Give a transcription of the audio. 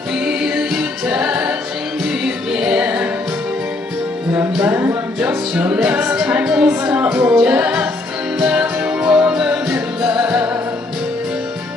Feel you touching me again. Remember, your next tag will start wall. Just another woman in love.